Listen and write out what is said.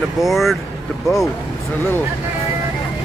Aboard the boat. It's a little